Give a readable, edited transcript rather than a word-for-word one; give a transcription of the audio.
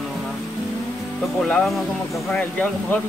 Pues volaban como que fuera el diablo. Mejor.